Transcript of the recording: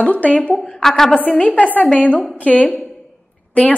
Do tempo, acaba se nem percebendo que tem a